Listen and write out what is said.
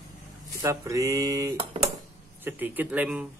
Kita beri sedikit lem.